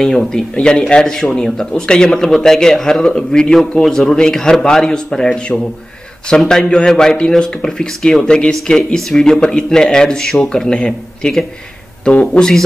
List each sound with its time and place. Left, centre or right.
0.0 s speech: centre